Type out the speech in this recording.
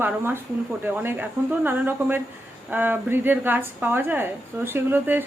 12 মাস ফুল ফোটে। অনেক এখন তো নানান রকমের ব্রিডের গাছ পাওয়া যায়, তো সেগুলোতে।